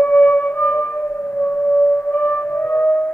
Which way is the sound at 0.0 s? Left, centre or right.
Left.